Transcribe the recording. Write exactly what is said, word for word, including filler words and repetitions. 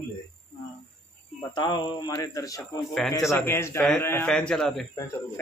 हाँ, बताओ हमारे दर्शकों को कैसे फैन चला दे, गैस डाल रहे हैं आप। फैन चला दे।